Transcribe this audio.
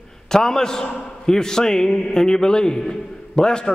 Thomas, you've seen and you believed. Blessed are